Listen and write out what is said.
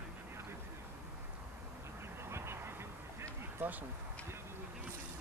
Taşın.